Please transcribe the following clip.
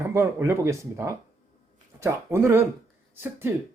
한번 올려보겠습니다. 자, 오늘은 스틸.